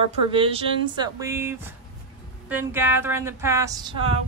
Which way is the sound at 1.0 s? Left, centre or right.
Centre.